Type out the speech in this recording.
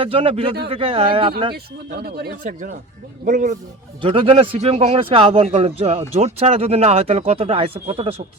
জন্য বিরোধী থেকে আপনার জোটের জন্য সিপিএম কংগ্রেসকে আহ্বান করলেন, জোট ছাড়া যদি না হয় তাহলে কতটা আইএসএফ কতটা শক্তি?